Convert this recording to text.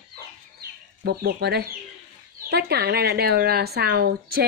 Buộc buộc vào đây. Tất cả cái này là đều là xào chè.